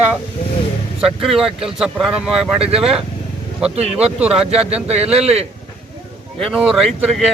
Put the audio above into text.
ಸಕ್ರಿಯವಾಗಿ ಕೆಲಸ ಪ್ರಾರಂಭ ಮಾಡಿದ್ದೇವೆ. ಮತ್ತು ಇವತ್ತು ರಾಜ್ಯಾದ್ಯಂತ ಎಲ್ಲೆಲ್ಲಿ ಏನು ರೈತರಿಗೆ.